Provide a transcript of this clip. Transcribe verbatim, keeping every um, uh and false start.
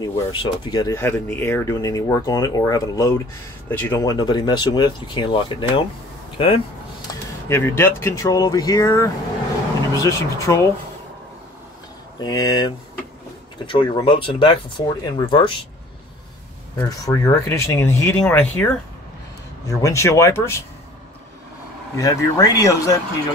Anywhere. So if you got to have it in the air doing any work on it or having a load that you don't want nobody messing with, you can lock it down. Okay. You have your depth control over here and your position control, and control your remotes in the back for forward and reverse. There's for your air conditioning and heating right here. Your windshield wipers. You have your radios that you know.